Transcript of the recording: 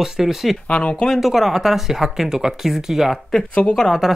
してるし、コメントから新しい発見とか気づきがあって、そこから新